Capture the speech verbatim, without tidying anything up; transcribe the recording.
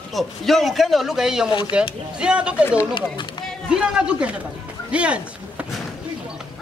Oh, yo okende oluka ye yo moko te. Zina tokende oluka. Zina nga tokende ka. Liyanzi.